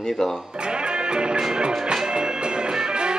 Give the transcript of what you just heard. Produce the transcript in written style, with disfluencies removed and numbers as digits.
아니다.